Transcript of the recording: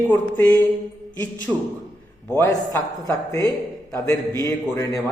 করতে ইচ্ছুক, বয়স থাকতে থাকতে তাদের বিয়ে করে নেওয়া।